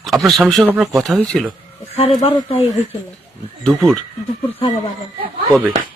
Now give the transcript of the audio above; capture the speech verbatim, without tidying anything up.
আপনার স্বামীর সঙ্গে আপনার কথা হয়েছিল? সাড়ে বারোটায় হয়েছিল। দুপুর? দুপুর সাড়ে বারোটা। কবে?